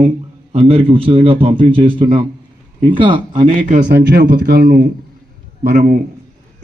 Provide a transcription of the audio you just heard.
అందరికీ ఉచితంగా పంపిణీ చేస్తున్నాం. ఇంకా అనేక సంక్షేమ పథకాలను మనము.